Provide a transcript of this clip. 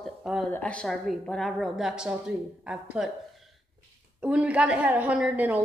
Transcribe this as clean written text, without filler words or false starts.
The SRV, but I've rolled the XL3. I've put, when we got it, had 111.